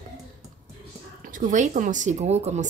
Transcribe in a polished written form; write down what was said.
Parce que vous voyez comment c'est gros, comment